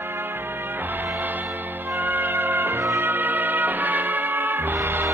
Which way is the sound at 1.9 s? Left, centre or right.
Right.